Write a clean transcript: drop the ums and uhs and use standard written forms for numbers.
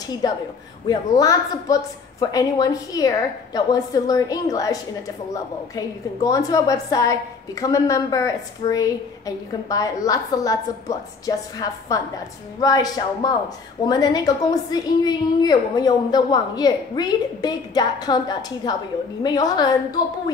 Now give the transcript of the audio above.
We have lots of books for anyone here that wants to learn English in a different level, okay? You can go onto our website, become a member, it's free, and you can buy lots and lots of books. Just have fun. That's right, 小梦。我们的那个公司音乐音乐，我们有我们的网页 readbig.com.tw，里面有很多不。